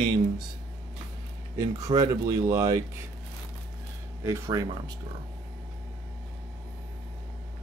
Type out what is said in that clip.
Incredibly like a Frame Arms Girl.